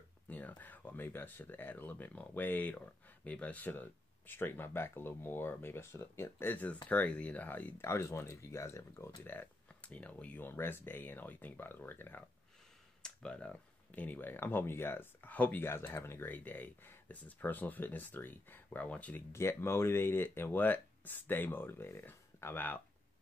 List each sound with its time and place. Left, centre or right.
0.3 s speech: left
6.5 s speech: left
7.8 s speech: left
9.2 s speech: left
9.8 s speech: centre
10.4 s speech: left
13.0 s speech: centre
19.3 s speech: left